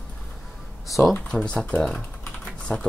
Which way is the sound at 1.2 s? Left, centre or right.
Centre.